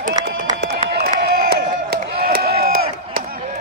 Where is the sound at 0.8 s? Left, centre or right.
Right.